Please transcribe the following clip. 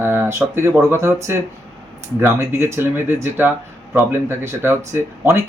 সব থেকে বড় কথা হচ্ছে গ্রামের দিকে ছেলেমেয়েদের যেটা প্রবলেম থাকে সেটা হচ্ছে অনেক।